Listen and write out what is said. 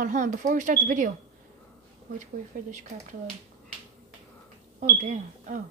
Hold on, before we start the video. Wait for this crap to load. Oh, damn. Oh.